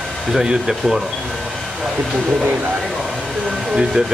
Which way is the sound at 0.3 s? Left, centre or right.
Centre.